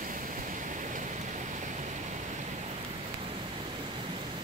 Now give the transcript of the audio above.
(no speech)